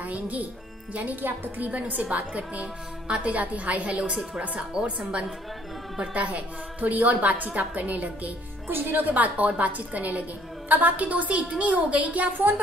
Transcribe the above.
आएंगे, यानी कि आप तकरीबन उससे बात करते हैं, आते जाते हाय हेलो से थोड़ा सा और संबंध बढ़ता है, थोड़ी और बातचीत आप करने लग गए, कुछ दिनों के बाद और बातचीत करने लगे। अब आपकी दोस्ती इतनी हो गई कि आप फोन पर।